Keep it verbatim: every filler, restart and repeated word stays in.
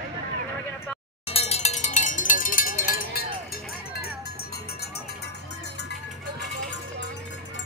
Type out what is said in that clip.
And then we're gonna